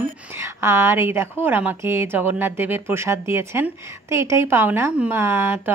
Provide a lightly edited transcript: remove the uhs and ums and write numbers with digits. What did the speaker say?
আর এই দেখো ওরা আমাকে জগন্নাথ দেবের প্রসাদ দিয়েছেন, তো এটাই পাওনা। তো।